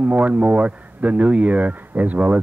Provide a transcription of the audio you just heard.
More and more the new year as well as.